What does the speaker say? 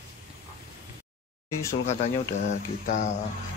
Ini sulcatanya udah kita